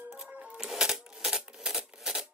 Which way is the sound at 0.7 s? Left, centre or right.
Centre.